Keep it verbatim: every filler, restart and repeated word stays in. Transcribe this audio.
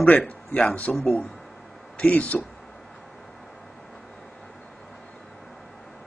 เร็จอย่างสมบูรณ์ ที่สุด